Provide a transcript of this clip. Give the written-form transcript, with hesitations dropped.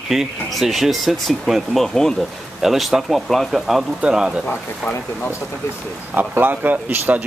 Aqui, CG 150, uma Honda, ela está com a placa adulterada. A placa é 4976. A placa está de